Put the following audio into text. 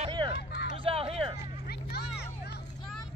Here? Who's out here?